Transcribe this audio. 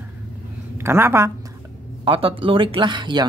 Karena apa? Otot luriklah yang